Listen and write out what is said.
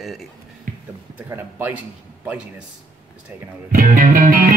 The kind of bitiness is taken out of it.